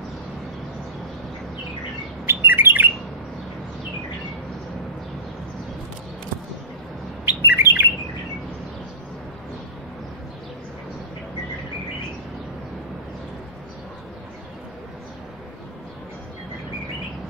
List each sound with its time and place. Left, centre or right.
2.2 s bird: right
7.2 s bird: right